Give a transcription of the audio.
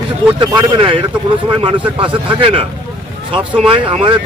কিছু করতে পারবে না, এটা তো কোনো সময় মানুষের পাশে থাকে না, সব সময় আমাদের।